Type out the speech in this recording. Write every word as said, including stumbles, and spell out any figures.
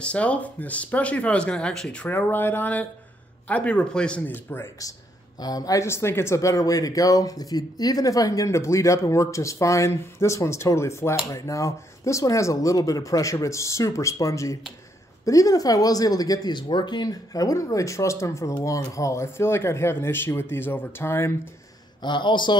Myself, and especially if I was gonna actually trail ride on it, I'd be replacing these brakes. Um, I just think it's a better way to go. If you, even if I can get them to bleed up and work just fine, this one's totally flat right now. This one has a little bit of pressure, but it's super spongy. But even if I was able to get these working, I wouldn't really trust them for the long haul. I feel like I'd have an issue with these over time. Uh, also,